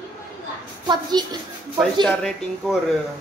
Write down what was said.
PUBG. 5 star ரேட்டிங்க்கு ஒரு.